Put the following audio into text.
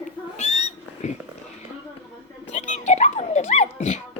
지금 여러분들은.